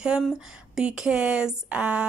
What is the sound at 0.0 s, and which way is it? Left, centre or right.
A woman's voice, centre.